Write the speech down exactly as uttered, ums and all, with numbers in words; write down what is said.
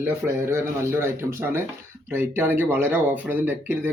നല്ല ഫ്ലെയർ വരുന്ന നല്ലൊരു ഐറ്റംസ് ആണ്. റേറ്റ് ആണെങ്കിൽ വളരെ ഓഫർ. നെക്കിൽ.